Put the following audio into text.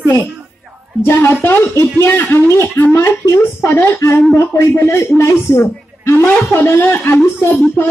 যাহতম, এতিয়া আমি আমাৰ সেউজ সদন আৰম্ভ কৰিবলৈ ওলাইছো। আমাৰ সদনৰ আলোচ্য বিষয়।